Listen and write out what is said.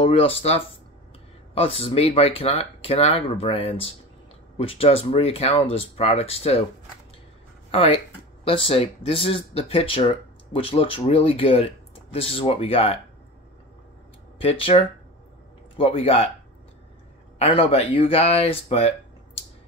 Real stuff. Oh, this is made by Conagra Brands, which does Maria Callender's products too. All right, let's see. This is the picture, which looks really good. This is what we got. Picture, what we got. I don't know about you guys, but